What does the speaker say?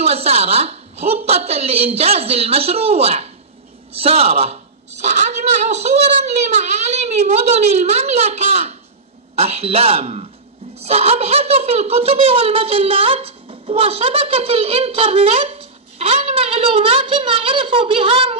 وسارة خطة لإنجاز المشروع. سارة: سأجمع صورا لمعالم مدن المملكة. أحلام: سأبحث في الكتب والمجلات وشبكة الإنترنت عن معلومات أعرف بها.